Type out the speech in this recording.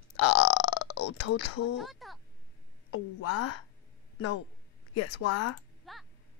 Ototo. Wa? No. Yes, wa.